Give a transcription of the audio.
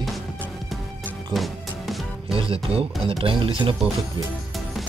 Curve. Here's the curve and the triangle is in a perfect way.